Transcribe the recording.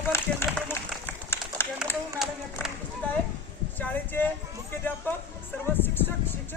केंद्रप्रमुख madam या ठिकाणी उपस्थित आहे. शाळेचे मुख्याध्यापक, सर्व शिक्षक.